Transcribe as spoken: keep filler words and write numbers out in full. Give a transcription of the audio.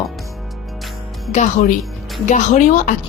গাহৰি। গাহৰিও।